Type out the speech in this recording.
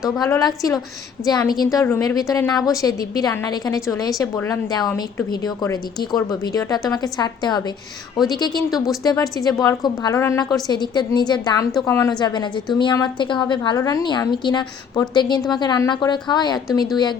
ভালো লাগছিল যে আমি কিন্তু আর রুমের ভিতরে না বসে দিব্যি রান্নার এখানে চলে এসে বললাম, দাও আমি একটু ভিডিও করে দিই। কী করবো, ভিডিওটা তোমাকে ছাড়তে হবে। ওদিকে কিন্তু বুঝতে পারছি যে বর খুব ভালো রান্না করছে, এদিকটা নিজের দাম তো কমানো যাবে না যে তুমি আমার থেকে হবে ভালো রান্নি, আমি কিনা প্রত্যেক দিন তোমাকে রান্না করে খাওয়াই আর তুমি দুই এক।